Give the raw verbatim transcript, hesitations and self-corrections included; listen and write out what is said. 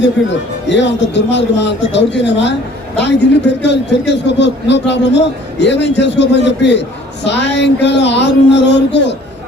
చెప్పిండు. ఏమంత దుర్మార్గమా, అంత దౌర్జన్యమా? దానికి ఇల్లు పెరికే పెరికేసుకోపో, నో ప్రాబ్లము, ఏమేం చేసుకోపో అని చెప్పి సాయంకాలం ఆరున్నర వరకు.